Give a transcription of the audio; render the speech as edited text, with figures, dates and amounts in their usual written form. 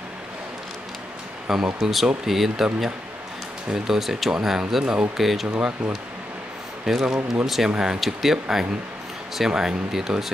Và Mộc Hưng Shop thì yên tâm nhé, nên tôi sẽ chọn hàng rất là ok cho các bác luôn. Nếu các bác muốn xem hàng trực tiếp ảnh, xem ảnh thì tôi sẽ.